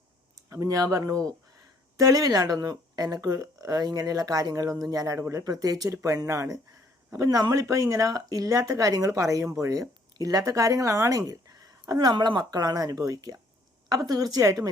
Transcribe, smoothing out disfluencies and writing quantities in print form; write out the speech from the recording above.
അപ്പം ഞാൻ പറഞ്ഞു, തെളിവില്ലാണ്ടൊന്നും എനിക്ക് ഇങ്ങനെയുള്ള കാര്യങ്ങളിലൊന്നും ഞാൻ ഇടപെടില്ല, പ്രത്യേകിച്ചൊരു പെണ്ണാണ്. അപ്പം നമ്മളിപ്പോൾ ഇങ്ങനെ ഇല്ലാത്ത കാര്യങ്ങൾ പറയുമ്പോൾ, ഇല്ലാത്ത കാര്യങ്ങളാണെങ്കിൽ അത് നമ്മളെ മക്കളാണ് അനുഭവിക്കുക. അപ്പോൾ തീർച്ചയായിട്ടും.